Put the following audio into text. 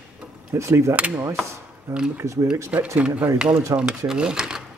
Let's leave that in ice because we're expecting a very volatile material.